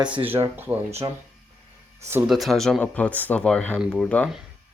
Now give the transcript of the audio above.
Jar kullanacağım. Sıvı deterjan aparatı da var hem burada.